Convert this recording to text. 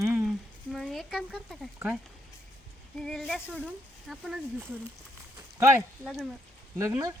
मग एक काम करता का? काय? दीदीला द्या सोडून, आपणच घेऊ करून. काय? लग्न. लग्न?